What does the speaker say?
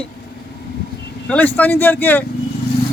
ফিলিস্তিনিদেরকে।